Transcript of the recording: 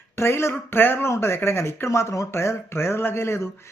Trailer ట్రైలర్లో ఉంటుంది ఎక్కడ కానీ, ఇక్కడ మాత్రం ట్రైలర్ ట్రైలర్ లాగే లేదు.